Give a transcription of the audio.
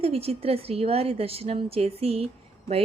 విచిత్ర శ్రీవారి దర్శనం చేసి.